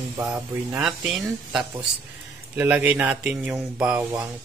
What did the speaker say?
Baboy natin. Tapos, lalagay natin yung bawang.